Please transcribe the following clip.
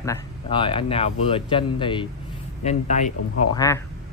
Nè. Rồi anh nào vừa chân thì nhanh tay ủng hộ ha.